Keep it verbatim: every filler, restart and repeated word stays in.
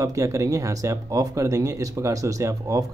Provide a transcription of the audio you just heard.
आप क्या करेंगे, यहाँ से आप ऑफ कर देंगे। इस प्रकार से उसे आप ऑफ।